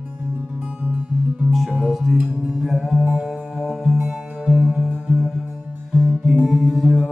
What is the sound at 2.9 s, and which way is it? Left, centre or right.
Music, centre.